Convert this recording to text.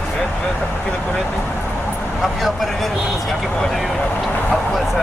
Ви так хотіли курити? А хотіла перевірити, наскільки продають алкоголь. Це.